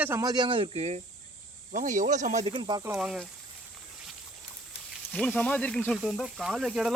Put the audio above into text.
சமாதியாங்க இருக்கு. வாங்க, எவ்வளோ சமாதி இருக்குன்னு பார்க்கலாம் வாங்க. 3 சமாதி இருக்குன்னு சொல்லிட்டு வந்தால் கால் வைக்கிற.